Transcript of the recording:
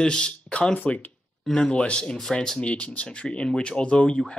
This conflict, nonetheless, in France in the 18th century, in which although you